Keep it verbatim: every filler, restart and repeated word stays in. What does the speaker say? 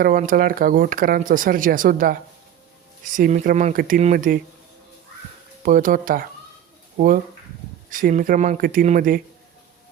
सर्वांचा लाडका घोटकरांचा सर्जासुद्धा सेमी क्रमांक तीनमध्ये पळत होता व सेमी क्रमांक तीनमध्ये.